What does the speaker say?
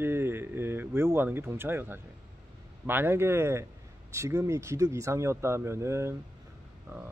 외우고 가는 게 동차예요, 사실. 만약에 지금이 기득 이상이었다면은.